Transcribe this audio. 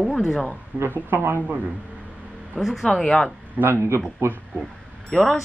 먹으면 되잖아. 이게 속상한 거지. 왜 속상해? 야, 난 이게 먹고 싶고. 11시.